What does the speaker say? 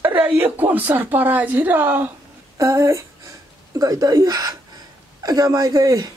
अरे ये कौन सरपराज है रा? गई दैया गे माय गई।